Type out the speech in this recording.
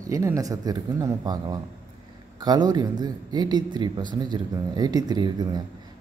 என்னென்ன சத்து இருக்குதுன்னு நம்ம பார்க்கலாம். கலோரி வந்து 83% இருக்குதுங்க, 83 இருக்குதுங்க.